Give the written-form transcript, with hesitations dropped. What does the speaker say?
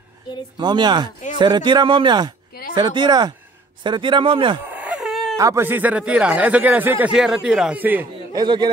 Momia, ¿se retira, momia? ¿Se retira? ¿Se retira, momia? Ah, pues sí, se retira. Eso quiere decir que sí se retira, sí. Eso quiere